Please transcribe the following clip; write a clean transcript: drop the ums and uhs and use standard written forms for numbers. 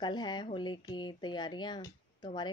कल है होली की तैयारियां, तो हमारे।